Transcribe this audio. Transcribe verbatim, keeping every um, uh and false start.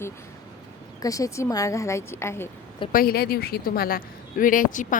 कशाची माळ घालायची आहे? तर पहिल्या दिवशी तुम्हाला विड्याची पान.